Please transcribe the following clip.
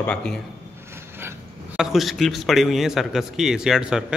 बाकी हैं। कुछ क्लिप्स पड़ी हुई हैं सर्कस की, एशियाड सर्कस।